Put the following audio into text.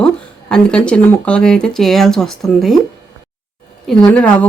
అందుకని చిన్న ముక్కలుగా అయితే చేయాల్సి వస్తుంది. ఇదిగోండి రవ్వ.